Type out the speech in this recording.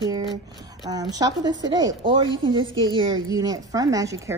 Here, shop with us today, or you can just get your unit from Magicare